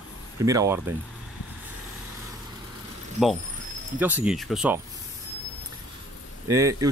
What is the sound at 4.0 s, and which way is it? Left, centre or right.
Speech, centre.